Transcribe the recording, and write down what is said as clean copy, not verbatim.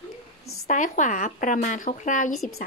ซ้ายขวาประมาณคร่าวๆ